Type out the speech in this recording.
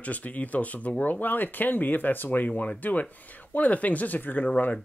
Just the ethos of the world? Well, it can be if that's the way you want to do it. One of the things is if you're going to run a